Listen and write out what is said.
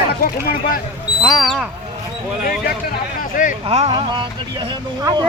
લખો ખુમાણભાઈ. હા. એ ટ્રેક્ટર આપણા છે. હા.